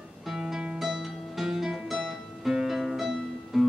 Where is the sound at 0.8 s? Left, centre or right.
Centre.